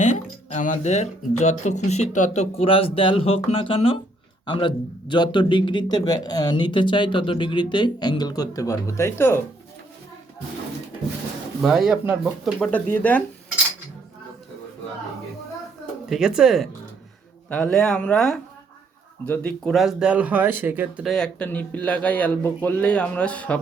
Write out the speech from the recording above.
আমাদের যত খুশি তত কুরাস দেয়াল হোক না কেন, আমরা যত ডিগ্রিতে নিতে চাই তত ডিগ্রিতেই অ্যাঙ্গেল করতে পারবো, তাই তো ভাই? আপনার বক্তব্যটা দিয়ে দেন। ঠিক আছে, তাহলে আমরা যদি কুরাস দেয়াল হয় সেক্ষেত্রে একটা নিপিল লাগাই এলবো করলেই আমরা সব।